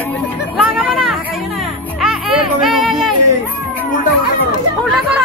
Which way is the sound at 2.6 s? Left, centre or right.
Centre.